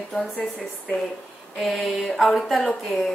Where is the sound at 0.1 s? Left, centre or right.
Centre.